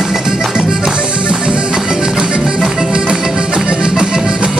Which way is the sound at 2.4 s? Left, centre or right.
Centre.